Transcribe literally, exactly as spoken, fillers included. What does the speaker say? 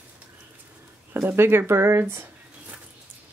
For the bigger birds.